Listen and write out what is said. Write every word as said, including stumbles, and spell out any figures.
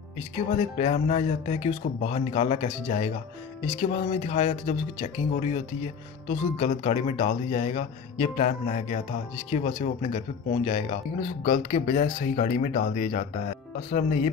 इसके बाद एक प्लान बनाया जाता है कि उसको बाहर निकाला कैसे जाएगा। इसके बाद हमें दिखाया जाता है जब उसकी चेकिंग हो रही होती है तो उसको गलत गाड़ी में डाल दिया जाएगा। ये प्लान बनाया गया था जिसकी वजह से वो अपने घर पे पहुंच जाएगा, लेकिन उसको गलत के बजाय सही गाड़ी में डाल दिया जाता है। असलम ने ये।